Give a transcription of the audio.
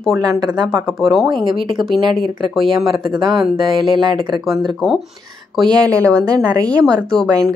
போடலான்றது தான் பார்க்க போகிறோம். எங்கள் வீட்டுக்கு பின்னாடி இருக்கிற கொய்யா மரத்துக்கு தான் அந்த இலையெல்லாம் எடுக்கிறதுக்கு வந்திருக்கோம். கொய்யா இலையில் வந்து நிறைய மருத்துவ பயன்கள்.